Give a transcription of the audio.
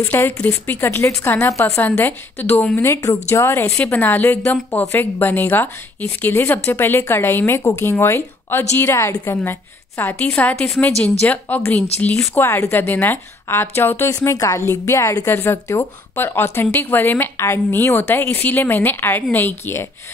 Style crispy cutlets खाना पसंद है तो 2 मिनट रुक जाओ और ऐसे बना लो, एकदम परफेक्ट बनेगा। इसके लिए सबसे पहले कढ़ाई में कुकिंग ऑयल और जीरा ऐड करना है। साथ ही साथ इसमें जिंजर और ग्रीन चिलीज को ऐड कर देना है। आप चाहो तो इसमें गार्लिक भी ऐड कर सकते हो, पर ऑथेंटिक वाले में ऐड नहीं होता है, इसीलिए मैंने ऐड नहीं किया है।